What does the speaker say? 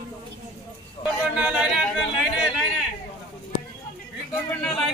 করবেন না, লাইনে আসবেন, লাইনে লাইনে ভিড় করবেন না।